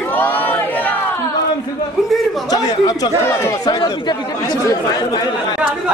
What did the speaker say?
चलिए आप चल थोड़ा थोड़ा साइड।